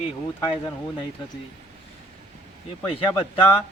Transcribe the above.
શું થાય છે ને શું નહીં થતું. એ પૈસા બધા.